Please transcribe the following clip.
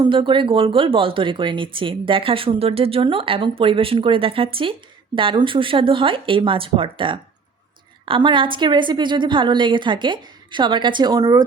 সুন্দর করে গোল গোল বল তৈরি করে নিচ্ছি দেখার সৌন্দর্যের জন্য এবং পরিবেশন করে দেখাচ্ছি। দারুণ সুস্বাদু হয় এই মাছ ভর্তা। আমার আজকের রেসিপি যদি ভালো লেগে থাকে সবার কাছে অনুরোধ।